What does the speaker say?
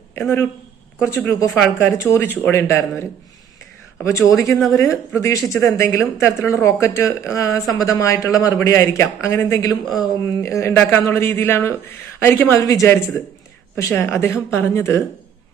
എന്നൊരു കുറച്ച് group of ആൾക്കാർ ചോദിച്ചു അവിടെ ഉണ്ടായിരുന്നവർ. അപ്പോൾ ചോദിക്കുന്നവർ പ്രതീക്ഷിച്ചത് എന്തെങ്കിലും തരത്തിലുള്ള റോക്കറ്റ് സംബന്ധമായിട്ടുള്ള മറുപടി ആയിരിക്കാം, അങ്ങനെ എന്തെങ്കിലും ഉണ്ടാക്കാന്നുള്ള രീതിയിലാണ് ആയിരിക്കും അവർ വിചാരിച്ചത്. പക്ഷെ അദ്ദേഹം പറഞ്ഞത്,